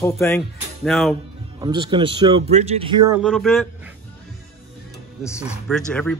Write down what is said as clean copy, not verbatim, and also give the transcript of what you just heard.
Whole thing. Now, I'm just going to show Bridget here a little bit. This is Bridget.